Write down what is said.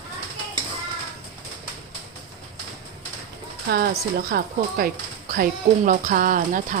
ค่ะเสร็จแล้วค่ะคั่วไก่ไข่กุ้งเราค่ะน่าทาน